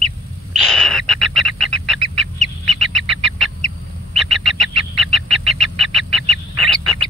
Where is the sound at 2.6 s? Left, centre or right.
Centre.